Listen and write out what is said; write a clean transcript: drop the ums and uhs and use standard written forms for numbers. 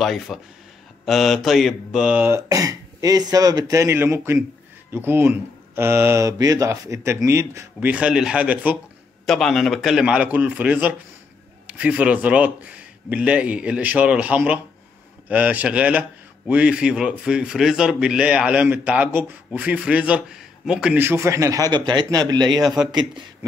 ضعيفة. طيب، إيه السبب التاني اللي ممكن يكون بيضعف التجميد وبيخلي الحاجة تفك؟ طبعا أنا بتكلم على كل الفريزر. في فريزرات بنلاقي الإشارة الحمراء شغالة، وفي فريزر بنلاقي علامة تعجب، وفي فريزر ممكن نشوف إحنا الحاجة بتاعتنا بنلاقيها فكت.